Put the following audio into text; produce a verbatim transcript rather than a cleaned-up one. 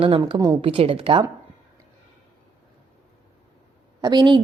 നമുക്ക് മൂപ്പിച്ചെടുക്കാം. അപ്പോൾ ഇനി.